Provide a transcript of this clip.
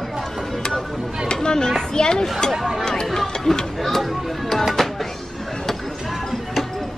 Mommy, Cielo's foot.